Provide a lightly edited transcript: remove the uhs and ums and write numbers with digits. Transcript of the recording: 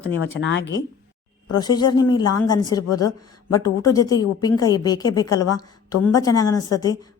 ನೀವು ಚೆನ್ನಾಗಿ. ಪ್ರೊಸೀಜರ್ ನಿಮಗೆ ಲಾಂಗ್ ಅನಿಸಿರ್ಬೋದು, ಬಟ್ ಊಟದ ಜೊತೆಗೆ ಉಪ್ಪಿನಕಾಯಿ ಬೇಕೇ ಬೇಕಲ್ವಾ? ತುಂಬ ಚೆನ್ನಾಗಿ ಅನಿಸ್ತತಿ.